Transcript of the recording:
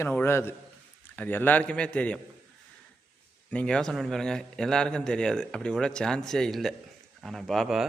உழாது, அது எல்லாருக்குமே தெரியும். நீங்கள் யோசனை பண்ணி பாருங்கள், எல்லாருக்கும் தெரியாது, அப்படி விழ சான்ஸே இல்லை. ஆனால் பாபா.